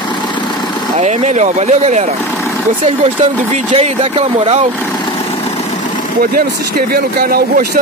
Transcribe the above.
Aí é melhor, valeu, galera? Vocês gostando do vídeo aí, dá aquela moral. Podendo se inscrever no canal, gostando.